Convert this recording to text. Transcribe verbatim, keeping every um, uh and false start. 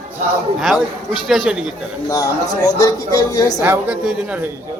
হ্যাঁ, ওই কুষ্টিয়া চলে গেছে তারা। না, আমরা ওদের কি কেউ ইয়ে হয়েছে? হ্যাঁ, ওকে দুইজনের হয়ে গেছে।